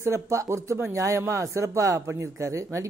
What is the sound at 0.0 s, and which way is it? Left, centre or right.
Speech, right.